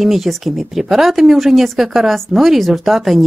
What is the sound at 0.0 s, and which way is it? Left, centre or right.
A woman's voice, centre.